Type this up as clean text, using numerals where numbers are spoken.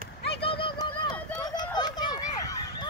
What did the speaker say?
Hey, go, go, go, go, go, go, go, go!